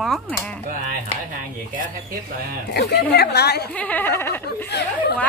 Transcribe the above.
Món nè. Có ai hỏi han gì kéo khép khiếp rồi ha. Khép lại. Quá.